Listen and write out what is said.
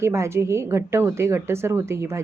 की भाजी ही घट्ट होते, घट्टसर होते ही भाजी.